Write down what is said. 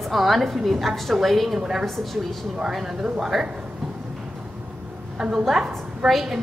On if you need extra lighting in whatever situation you are in under the water. On the left, right, and